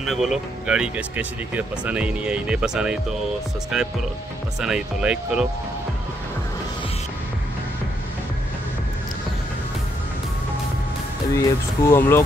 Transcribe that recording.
में बोलो गाड़ी कैसी दिखी है, पसंद आई नहीं आई, नहीं पसंद आई तो सब्सक्राइब करो, पसंद आई तो लाइक करो। अभी इसको हम लोग।